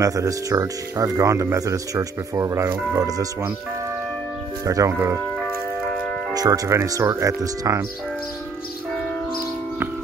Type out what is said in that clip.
Methodist church. I've gone to Methodist church before, but I don't go to this one. In fact, I don't go to church of any sort at this time.